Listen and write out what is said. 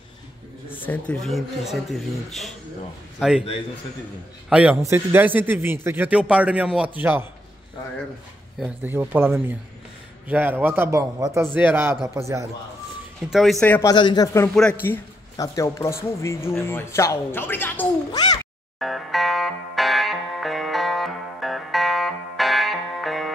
120, 120. Ó, Aí. 110, um 120. Aí, ó, um 110, 120. Isso aqui já tem o par da minha moto já, ó. Já era. É, esse daqui eu vou pular na minha. Já era, agora tá bom, agora tá zerado, rapaziada. Então é isso aí, rapaziada, a gente vai ficando por aqui. Até o próximo vídeo e tchau. Tchau, obrigado!